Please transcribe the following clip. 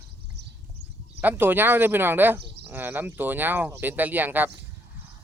ลำตัวยาวเลยพี่น้องเด้อลำตัวยาวเป็นตะเลี่ยงครับ